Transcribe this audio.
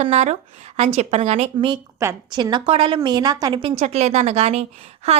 అని చెప్పాను. కానీ మీ చిన్న కోడలు మీనా కనిపించట్లేదు అనగానే.